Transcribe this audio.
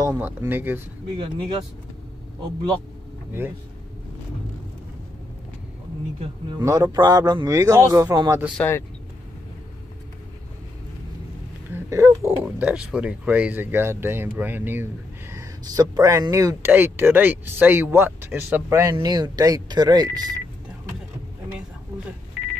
My niggas. Bigger niggas or block. Yeah. Nigga. Not a problem. We gonna go from other side. Ew, that's pretty crazy. Goddamn brand new. It's a brand new day today. Say what? It's a brand new day today. Who's that? Let me ask. Who's that?